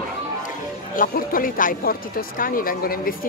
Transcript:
La portualità e i porti toscani vengono investiti.